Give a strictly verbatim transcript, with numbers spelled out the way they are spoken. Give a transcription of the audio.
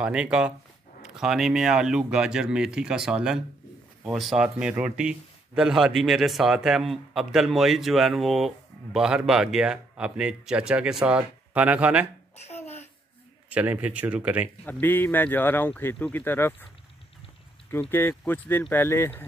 खाने का। खाने में आलू, गाजर, मेथी का सालन और साथ में रोटी। अब्दुल हादी मेरे साथ है। अब्दुल मोइज़ जो है वो बाहर भाग गया अपने चाचा के साथ। खाना खाना है? चलें फिर शुरू करें। अभी मैं जा रहा हूँ खेतों की तरफ, क्योंकि कुछ दिन पहले।